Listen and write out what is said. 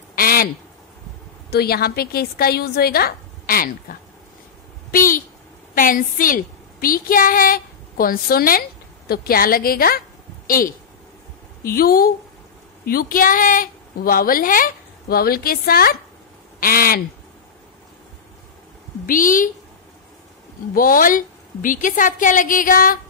N. तो यहां पे किसका यूज होएगा? एन का। P, pencil, P क्या है? कॉन्सोनेंट, तो क्या लगेगा? ए। You, you क्या है? वावल है, वावल के साथ N. B, ball, B के साथ क्या लगेगा?